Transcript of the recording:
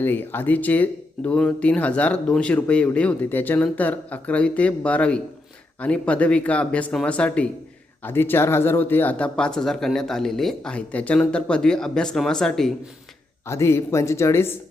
आधीचे 3200 रुपये एवढे होते. त्याच्यानंतर 11वी ते 12वी आणि पदविका अभ्यासक्रमासाठी आधी 4000 होते, आता 5000 करण्यात आलेले आहे. त्याच्यानंतर पदवी अभ्यासक्रमासाठी आधी 45.